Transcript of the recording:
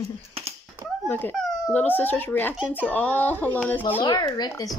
Look at little sister's reacting to all Halona's Valora ripped this.